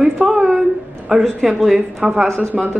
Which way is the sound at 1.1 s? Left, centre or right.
Centre.